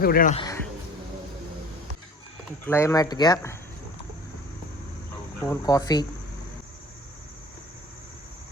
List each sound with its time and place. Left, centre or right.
0.0 s a man's voice: left
0.3 s a sound: centre
2.6 s speech: centre
5.4 s speech: centre